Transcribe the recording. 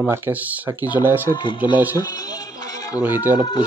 মাকে চাকি জ্বলাই আছে, ধূপ জ্বলাই আছে, পুৰোহিতে অলপ পূজা।